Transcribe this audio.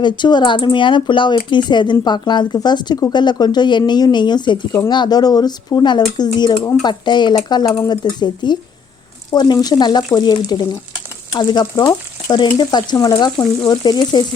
வச்சு ஒரு அருமையான புலாவ் எப்படி செய்யுதுன்னு பார்க்கலாம். அதுக்கு ஃபஸ்ட்டு குக்கரில் கொஞ்சம் எண்ணெயும் நெய்யும் சேர்த்திக்கோங்க. அதோட ஒரு ஸ்பூன் அளவுக்கு சீரகம், பட்டை, ஏலக்காய், லவங்கத்தை சேர்த்தி ஒரு நிமிஷம் நல்லா பொரிய விட்டுடுங்க. அதுக்கப்புறம் ஒரு 2 பச்சை மிளகா, கொஞ்சம் ஒரு பெரிய சைஸ்.